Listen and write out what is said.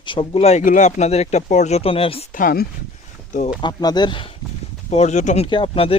সবগুলা এগুলো আপনাদের একটা পর্যটনের স্থান। তো আপনাদের পর্যটনকে আপনাদের।